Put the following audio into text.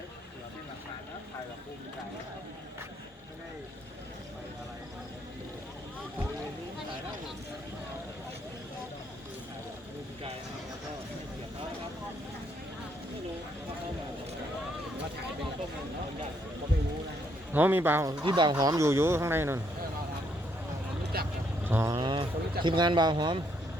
เหลือเป็นหลักฐานนะถ่ายแบบภูมิใจนะครับ ไม่ได้ ไปอะไรนะครับ บริเวณนี้ถ่ายได้หมด คือถ่ายแบบภูมิใจนะครับแล้วก็ไม่เกี่ยวเขานะครับ ไม่รู้ว่าเขามา ว่าถ่ายเป็นหลักฐานเขาก็ไม่รู้นะ อ๋อมีบ่าวที่บ่าวหอมอยู่ข้างในนั่น รู้จัก อ๋อ ทีมงานบ่าวหอม